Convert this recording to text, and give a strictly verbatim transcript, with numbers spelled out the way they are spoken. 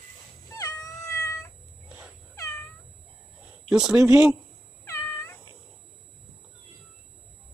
You sleeping?